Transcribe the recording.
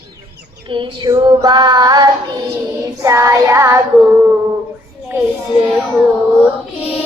কি শোভা কি ছায়া গো, কি স্নেহ কি।